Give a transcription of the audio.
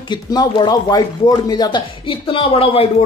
कितना बड़ा white board मिल जाता है, इतना बड़ा व्हाइट बोर्ड।